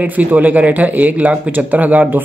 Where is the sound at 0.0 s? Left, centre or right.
Right.